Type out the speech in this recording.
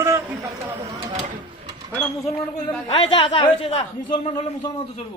বেটা মুসলমান কইলাম। এই যা যা হইছে যা। মুসলমান হলে মুসলমান তো চলবো।